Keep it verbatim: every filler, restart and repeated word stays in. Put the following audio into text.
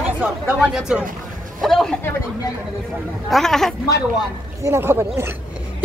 The one you too. Everything here, you this one. Mad one. You know, cover it.